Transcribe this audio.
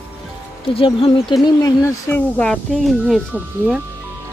तो जब हम इतनी मेहनत से उगाते ही हैं सब्जियां।